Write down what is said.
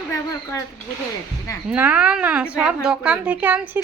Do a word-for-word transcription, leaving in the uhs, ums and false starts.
ব্যবহার করা তো বোঝা যাচ্ছে না। না না, সব দোকান থেকে আনছি।